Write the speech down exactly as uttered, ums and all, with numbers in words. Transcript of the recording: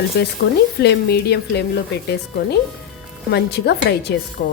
కలిపేసుకొని flame medium ఫ్లేమ్లో పెట్టేసుకొని మంచిగా ఫ్రై చేసుకోవాలి.